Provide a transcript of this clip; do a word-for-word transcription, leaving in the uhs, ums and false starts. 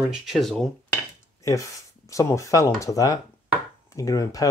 Inch chisel, if someone fell onto that, you're going to impale.